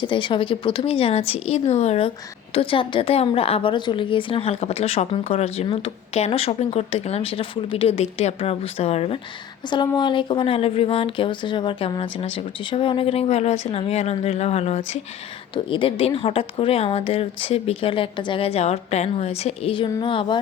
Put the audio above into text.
তাই সবাইকে প্রথমেই জানাচ্ছি ঈদ মুবারক। তো চাঁদ রাতে আমরা আবারও চলে গিয়েছিলাম হালকা পাতলা শপিং করার জন্য। তো কেন শপিং করতে গেলাম সেটা ফুল ভিডিও দেখলে আপনারা বুঝতে পারবেন। আসসালামু আলাইকুম হ্যালো এভরিওয়ান, কী অবস্থা সবার, কেমন আছেন? আশা করছি সবাই অনেক অনেক ভালো আছেন। আমিও আলহামদুলিল্লাহ ভালো আছি। তো ঈদের দিন হঠাৎ করে আমাদের হচ্ছে বিকালে একটা জায়গায় যাওয়ার প্ল্যান হয়েছে, এই জন্য আবার।